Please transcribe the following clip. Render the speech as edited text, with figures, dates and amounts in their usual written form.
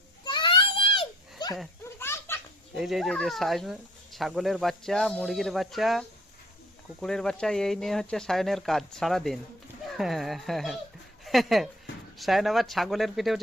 এই যে এই যে এই যে সায়ন, ছাগলের বাচ্চা, মুরগির বাচ্চা, কুকুরের বাচ্চা, এই নিয়ে হচ্ছে সায়নের কাজ সারাদিন। সায়ন আবার ছাগলের পিঠে।